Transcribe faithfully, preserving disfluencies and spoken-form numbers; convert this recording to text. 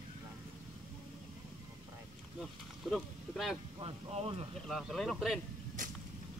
នោះទៅទៅក្រៅ អូន ឡើងទៅលេនោះ ត្រេន។